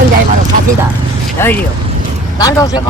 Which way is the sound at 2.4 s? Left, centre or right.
Centre.